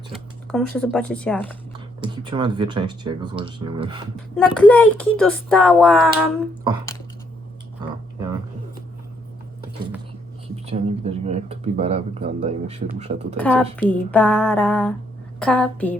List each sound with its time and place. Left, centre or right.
0.1 s speech: centre
2.0 s speech: centre
4.4 s speech: centre
7.8 s a sound: centre
10.5 s speech: centre
13.3 s speech: centre